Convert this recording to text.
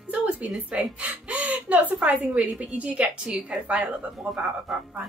He's always been this way. Not surprising really, but you do get to kind of find out a little bit more about Brian.